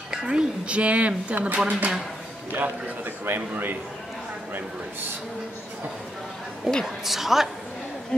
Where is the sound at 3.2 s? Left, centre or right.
Right.